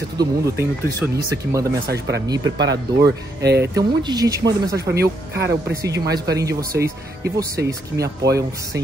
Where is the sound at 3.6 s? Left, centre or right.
Centre.